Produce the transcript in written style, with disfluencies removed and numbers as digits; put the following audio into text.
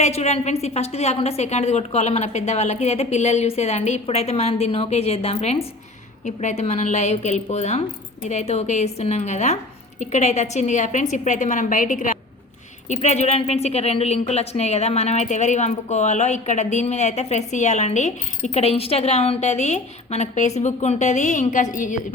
చూడండి ఫ్రెండ్స్, ఈ ఫస్ట్ది కాకుండా సెకండ్ది కొట్టుకోవాలి మన పెద్దవాళ్ళకి. ఇదైతే పిల్లలు చూసేదండి. ఇప్పుడైతే మనం దీన్ని ఓకే చేద్దాం ఫ్రెండ్స్. ఇప్పుడైతే మనం లైవ్కి వెళ్ళిపోదాం. ఇదైతే ఓకే చేస్తున్నాం కదా, ఇక్కడైతే వచ్చింది కదా ఫ్రెండ్స్. ఇప్పుడైతే మనం బయటికి ఇప్పుడే చూడండి ఫ్రెండ్స్, ఇక్కడ రెండు లింకులు వచ్చినాయి కదా. మనమైతే ఎవరి పంపుకోవాలో ఇక్కడ దీని మీద అయితే ప్రెస్ చేయాలండి. ఇక్కడ ఇన్స్టాగ్రామ్ ఉంటుంది, మనకు ఫేస్బుక్ ఉంటుంది, ఇంకా.